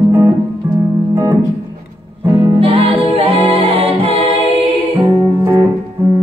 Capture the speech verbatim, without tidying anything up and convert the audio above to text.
Valerie.